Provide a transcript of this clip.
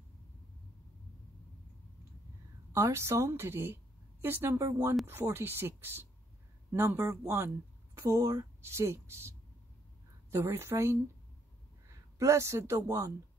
Our psalm today is number 146. Number 146. The refrain, Blessed the one